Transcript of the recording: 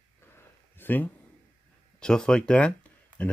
You see? Just like that. And